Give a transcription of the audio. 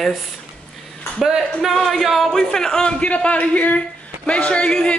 But no, y'all, we finna get up out of here. Make sure you hit